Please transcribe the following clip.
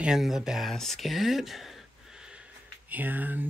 In the basket. And